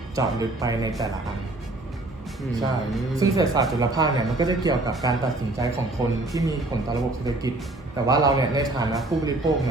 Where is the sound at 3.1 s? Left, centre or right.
Centre.